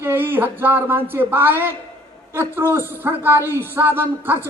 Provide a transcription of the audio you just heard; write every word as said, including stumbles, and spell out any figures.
केही हजार मान्छे बाहेक यत्रो सरकारी साधन खर्च।